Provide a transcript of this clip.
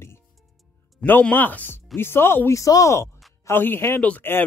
No mas. We saw how he handles